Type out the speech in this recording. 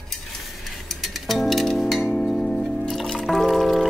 (no speech)